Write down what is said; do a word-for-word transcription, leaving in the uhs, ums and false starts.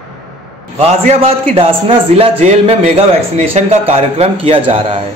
गाजियाबाद की डासना जिला जेल में मेगा वैक्सीनेशन का कार्यक्रम किया जा रहा है।